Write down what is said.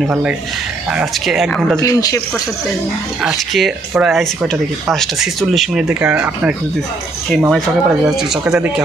ভালো লাগে। আর আজকে 1 ঘন্টা ক্লিন শেভ করতে। আজকে প্রায় আইসি কয়টা দেখি, 5টা 46 মিনিট দেখে আপনার খুঁজতেছি। এই মামাই চকে পারে যাচ্ছে, চকে যা দেখি।